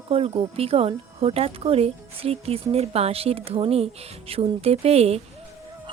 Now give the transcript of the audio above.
সকল গোপীগণ হঠাৎ করে শ্রীকৃষ্ণের বাঁশির ধ্বনি শুনতে পেয়ে।